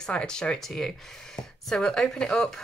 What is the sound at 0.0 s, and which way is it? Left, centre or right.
Speech, centre.